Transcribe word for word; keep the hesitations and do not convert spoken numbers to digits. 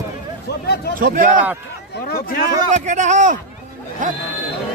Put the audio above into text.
एघार आठ। केटा हो।